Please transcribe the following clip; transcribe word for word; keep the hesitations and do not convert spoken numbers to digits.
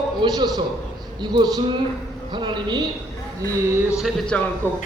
오셔서 이곳을 하나님이 이 세배장을 꼭.